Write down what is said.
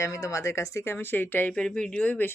আমি তোমাদের কাছ থেকে আমি সেই টাইপের ভিডিওই বেশি।